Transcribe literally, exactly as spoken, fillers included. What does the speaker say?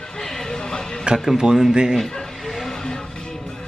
가끔 보는데.